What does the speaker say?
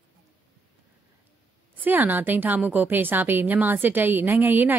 စစ်အာဏာသိမ်းထားမှုကိုဖယ်ရှားပြီး မြန်မာစစ်တပ်၏နိုင်ငံရေး၌